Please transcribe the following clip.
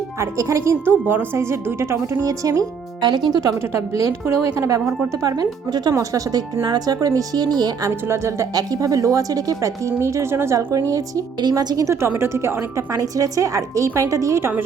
আর এখানে কিন্তু বড় সাইজের দুইটা টমেটো নিয়েছি আমি। চাইলে কিন্তু টমেটোটা ব্লেন্ড করেও এখানে ব্যবহার করতে পারবেন। টমেটোটা মশলার সাথে একটু নাড়াচাড়া করে মিশিয়ে নিয়ে আমি চুলার জালটা একইভাবে লো আঁচে রেখে প্রায় 3 মিনিটের জন্য জাল করে নিয়েছি। এরই মাঝে কিন্তু টমেটো থেকে অনেকটা পানি ছেড়েছে, আর এই পানিটা দিয়েই টমেটো।